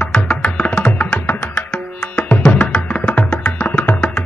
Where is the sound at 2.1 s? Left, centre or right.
Left.